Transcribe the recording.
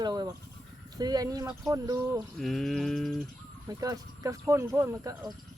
เราบอกซื้ออันนี้มาพ่นดู อืม มันก็พ่นพ่นมันก็